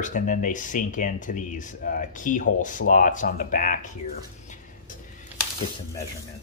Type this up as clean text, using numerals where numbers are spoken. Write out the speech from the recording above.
And then they sink into these keyhole slots on the back here. Get some measurements.